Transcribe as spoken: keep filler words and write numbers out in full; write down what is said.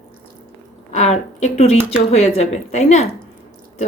আর একটু রিচও হয়ে যাবে, তাই না? তো।